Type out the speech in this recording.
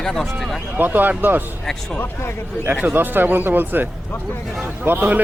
কত? 8-10? 110 টাকা পর্যন্ত বলছে। কত হলে?